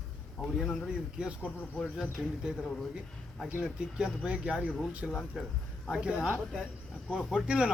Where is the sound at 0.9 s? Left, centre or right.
Centre.